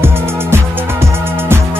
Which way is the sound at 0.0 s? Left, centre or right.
Right.